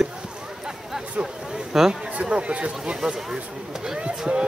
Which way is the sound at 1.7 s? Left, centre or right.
Centre.